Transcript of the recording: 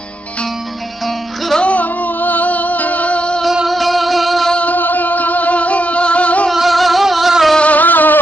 Xirab.